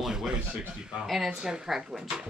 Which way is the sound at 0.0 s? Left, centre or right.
Centre.